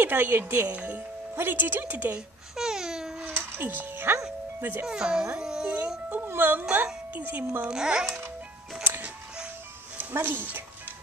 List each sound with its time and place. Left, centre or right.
0.0 s speech: right
0.7 s speech: right
1.3 s speech: right
2.5 s babbling: centre
3.3 s music: right
4.6 s speech: right
4.8 s a child's voice: centre
6.0 s music: right
7.2 s speech: right
7.6 s a child's voice: centre
8.8 s music: right
9.9 s speech: right